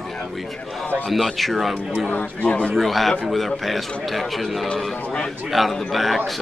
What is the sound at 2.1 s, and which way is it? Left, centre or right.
Speech, left.